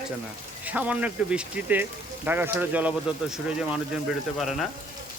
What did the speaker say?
না। সামান্য একটু বৃষ্টিতে ঢাকা শহরে জলাবদ্ধতা শুরু হয়ে যায়, মানুষজন বেরোতে পারে না।